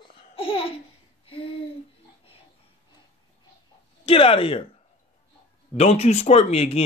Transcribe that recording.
Get out of here. Don't you squirt me again.